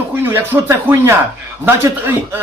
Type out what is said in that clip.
Хуйню, якщо це хуйня, значить.